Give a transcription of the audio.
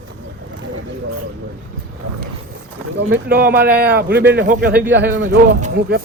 તો મિત્રો, અમારે અહીંયા ભૂલીબેન હોકે થઈ ગયા છે, તમે જુઓ હું.